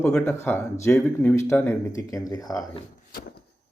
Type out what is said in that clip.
उपघटक हा जैविक निविष्ठा निर्मिती केंद्रे हा आहे.